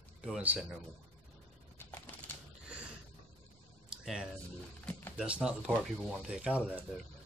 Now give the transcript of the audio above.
Go and sin no more. And that's not the part people want to take out of that, though.